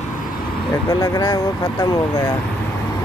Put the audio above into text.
मेरे को लग रहा है वो ख़त्म हो गया।